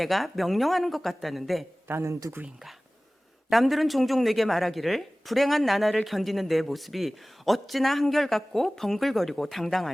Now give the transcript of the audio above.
내가 명령하는 것 같다는데 나는 누구인가? 남들은 종종 내게 말하기를 불행한 나날을 견디는 내 모습이 어찌나 한결같고 벙글거리고 당당하냐.